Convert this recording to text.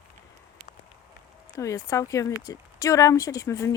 Tu jest całkiem, wiecie, dziura, musieliśmy wymienić.